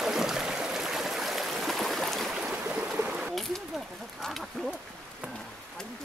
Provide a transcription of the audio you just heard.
어디 간 거야? 벌써 다 갔어? 야, 빨리.